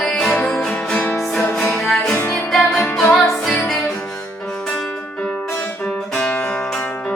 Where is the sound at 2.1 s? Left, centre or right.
Left.